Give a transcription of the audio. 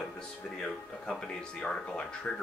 This video accompanies the article on trigger.